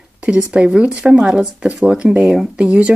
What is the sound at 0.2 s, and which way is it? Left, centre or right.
Speech, centre.